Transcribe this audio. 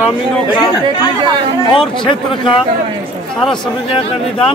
ग्रामीणों का और क्षेत्र का सारा समस्या का निदान।